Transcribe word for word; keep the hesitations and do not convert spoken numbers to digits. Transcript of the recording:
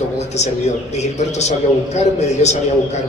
Con este servidor. Ni Gilberto salió a buscarme, ni yo salí a buscar.